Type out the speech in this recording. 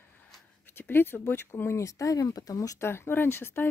В теплицу бочку мы не ставим, потому что, ну, раньше ставили.